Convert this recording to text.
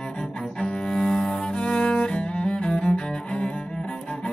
(no speech)